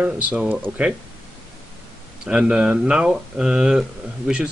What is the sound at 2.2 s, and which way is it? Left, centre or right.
A man's voice, centre.